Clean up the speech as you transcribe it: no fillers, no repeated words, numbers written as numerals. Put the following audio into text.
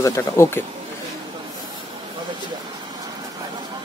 টাকা। ওকে।